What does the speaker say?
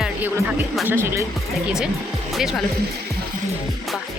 আর ইয়েগুলো থাকে মাছটা, সেগুলোই দেখিয়েছে, বেশ ভালো। বাহ।